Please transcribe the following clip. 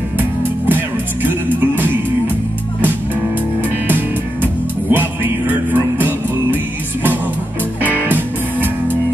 The parents couldn't believe what they heard from the policeman.